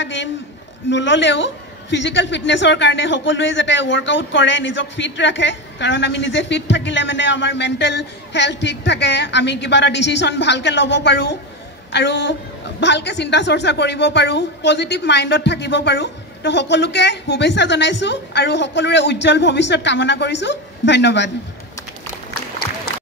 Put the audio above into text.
Game নল'লেও physical ফিটনেছৰ কাৰণে সকলোৱে যাতে ৱৰ্কআউট কৰে, নিজক ফিট ৰাখে। কাৰণ আমি নিজে ফিট থাকিলে মানে আমাৰ মেণ্টেল হেল্থ ঠিক থাকে, আমি কিবা এটা ডিচিশ্যন ভালকৈ ল'ব পাৰোঁ আৰু ভালকৈ চিন্তা চৰ্চা কৰিব পাৰোঁ, পজিটিভ মাইণ্ডত থাকিব পাৰোঁ। তো সকলোকে শুভেচ্ছা জনাইছোঁ আৰু সকলোৰে উজ্জ্বল ভৱিষ্যত কামনা কৰিছোঁ। ধন্যবাদ।